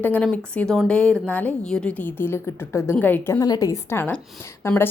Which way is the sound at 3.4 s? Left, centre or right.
Left.